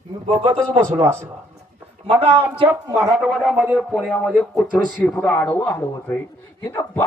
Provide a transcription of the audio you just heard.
मी बघतच बसलो असं. मला आमच्या मराठवाड्यामध्ये, पुण्यामध्ये कुत्र शेपूट आडवं हलवत आहे. इथं.